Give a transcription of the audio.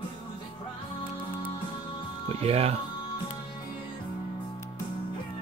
But yeah.